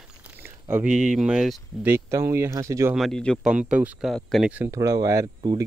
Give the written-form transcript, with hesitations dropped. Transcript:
अभी मैं देखता हूँ यहाँ से जो हमारी जो पंप है उसका कनेक्शन थोड़ा वायर टूट।